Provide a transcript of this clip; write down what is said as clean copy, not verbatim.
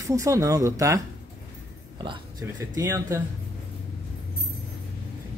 Funcionando, tá? Olha lá, CV70.